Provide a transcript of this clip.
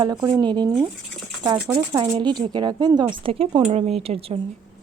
ভালো করে নেড়ে নিয়ে তারপরে ফাইনালি ঢেকে রাখবেন 10 থেকে 15 মিনিটের জন্য।